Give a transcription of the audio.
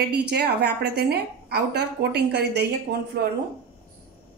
Ready છે. હવે આપણે તેને આઉટર કોટિંગ કરી દઈએ કોર્નફ્લોરનું.